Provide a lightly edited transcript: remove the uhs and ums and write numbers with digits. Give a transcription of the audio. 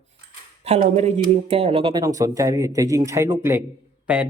ถ้าเราไม่ได้ยิงลูกแก้วเราก็ไม่ต้องสนใจพี่จะยิงใช้ลูกเหล็ก8